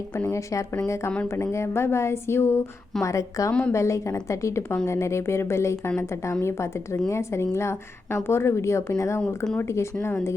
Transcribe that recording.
Like பண்ணுங்கள், share பண்ணுங்கள், comment பண்ணுங்கள். Bye bye, see you. மறக்காமல் பெல் ஐக்கானை தட்டிட்டு போங்க. நிறைய பேர் பெல் ஐக்கானை தட்டாமையே பார்த்துட்ருங்க, சரிங்களா? நான் போடுற வீடியோ அப்படின்னா தான் உங்களுக்கு நோட்டிஃபிகேஷன்லாம் வந்து.